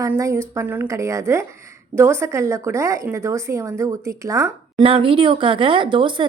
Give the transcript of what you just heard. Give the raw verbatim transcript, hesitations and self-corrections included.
Pan தான் use பண்ணணும்னு கிடையாது. தோசைக்கல்லில் கூட இந்த தோசையை வந்து ஊற்றிக்கலாம். நான் வீடியோக்காக தோசை.